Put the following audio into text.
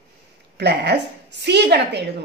Plus C கணத்தை எழுதணும்.